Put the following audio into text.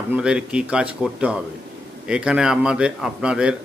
আপনাদের কি কাজ করতে হবে? এখানে আপনাদের।